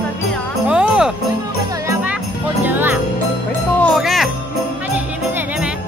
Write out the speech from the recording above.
พี่เหรอ เออ ไม่รู้ไปสวนยางปะคนเยอะอ่ะ ไปต่อแก ให้สิทธิพิเศษได้ไหม